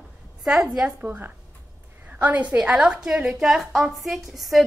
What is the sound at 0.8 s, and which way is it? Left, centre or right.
A woman's voice, right.